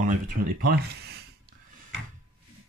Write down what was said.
1 over 20 pi.